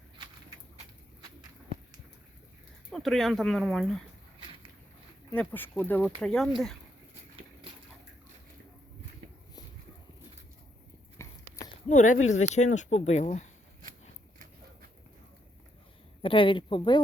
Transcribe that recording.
Ну, трояндам нормально. Не пошкодило троянди. Ну, ревіль, звичайно ж, побило. Ревіль побило.